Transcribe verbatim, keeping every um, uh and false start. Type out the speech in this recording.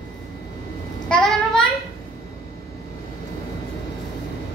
Tag number one.